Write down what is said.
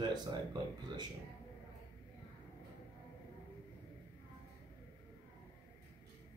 That side plank position.